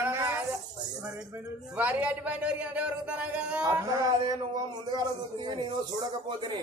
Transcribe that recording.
వరి అటు బండి ఒరిగినట్టు ఒరుగుతానా కదా. అట్లా కాదే, నువ్వు ముందుగా చూస్తే నేను చూడకపోతే.